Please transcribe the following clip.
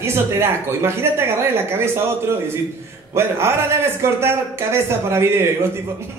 Y eso te da asco. Imagínate agarrar en la cabeza a otro y decir, bueno, ahora debes cortar cabeza para video. Y vos tipo,